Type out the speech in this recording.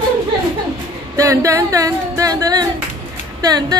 Dun dun dun dun dun dun. Dun.